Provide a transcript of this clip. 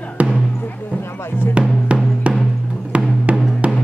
ഞാൻ.